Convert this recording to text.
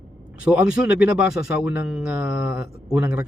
So ang sunod na binabasa sa unang.